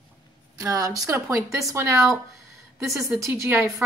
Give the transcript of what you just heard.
I'm just going to point this one out. This is the TGI.